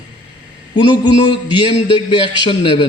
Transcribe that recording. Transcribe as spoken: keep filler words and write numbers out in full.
কোনো কোনো ডিএম দেখবে অ্যাকশন নেবে।